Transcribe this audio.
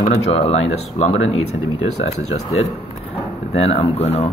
I'm going to draw a line that's longer than 8 centimeters, as I just did. Then I'm going to